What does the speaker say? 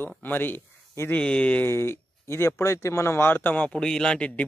మరి ఇది ఎప్పుడైతే మనం వాడతామో అప్పుడు ఇలాంటి.